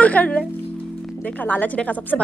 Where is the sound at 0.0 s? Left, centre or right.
Centre.